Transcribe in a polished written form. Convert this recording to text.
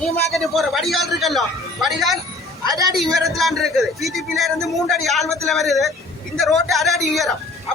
New market போற வடிகால் இருக்கல்ல, வடிகால் அரை அடி உயரத்துல இருக்குது. சிடிபில இருந்து 3 அடி ஆழ்வத்துல வருது. இந்த ரோட்டு அரை அடி உயரம்.